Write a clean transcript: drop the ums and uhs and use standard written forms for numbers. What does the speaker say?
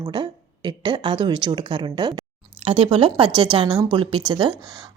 കൂടെ ഇട്ട് അത് ഒഴിച്ചു കൊടുക്കാറുണ്ട്. അതേപോലെ പച്ച ചാണകം പുളിപ്പിച്ചത്.